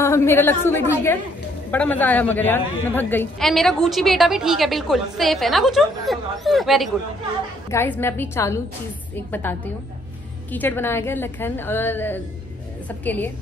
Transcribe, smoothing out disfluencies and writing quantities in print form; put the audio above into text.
मेरा लक्सू भी ठीक है, बड़ा मजा आया मगर यार मैं भग गई। एंड मेरा गुची बेटा भी ठीक है, बिल्कुल सेफ है ना गुचू, very good. Guys मैं अपनी चालू चीज एक बताती हूँ। कीचड़ बनाया गया लखन और सबके लिए।